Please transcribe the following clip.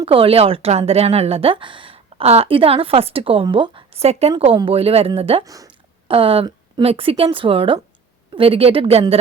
കേളി ഓൾട്രാന്തരയാണ് ഉള്ളത്. ഇതാണ് first combo. Second കോംബോയിൽ വരുന്നത് മെക്സിക്കൻ സ്വേർഡും വെരിഗേറ്റഡ്.